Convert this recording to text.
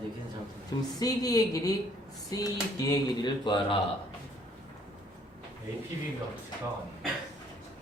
계산 잘못했네. 지금 CD의 길이, CD의 길이를 구하라. APB가 직각 아니에요?